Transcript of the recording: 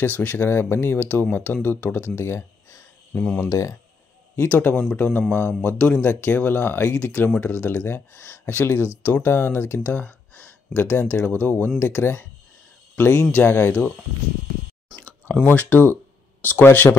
S ವೀಕ್ಷಕರೇ, ಬನ್ನಿ ಇವತ್ತು ಮತ್ತೊಂದು ತೋಟದೊಂದಿಗೆ ನಿಮ್ಮ ಮುಂದೆ. ಈ ತೋಟ ಬಂದ್ಬಿಟ್ಟು ನಮ್ಮ ಮದ್ದೂರಿಂದ ಕೇವಲ 5 ಕಿಲೋಮೀಟರ್ದಲ್ಲಿದೆ. ಆ್ಯಕ್ಚುಲಿ ಇದು ತೋಟ ಅನ್ನೋದಕ್ಕಿಂತ ಗದ್ದೆ ಅಂತ ಹೇಳ್ಬೋದು. 1 ಎಕರೆ ಪ್ಲೈನ್ ಜಾಗ ಇದು. Almost square shape.